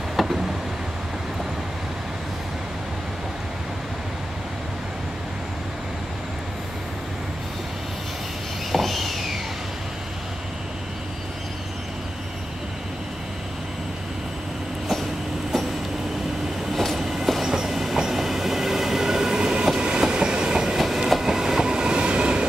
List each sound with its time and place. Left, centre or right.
0.1 s vehicle: centre
8.7 s a sound: centre
16.7 s train: centre
17.3 s train: centre
20.7 s train: centre; by 22.5 s right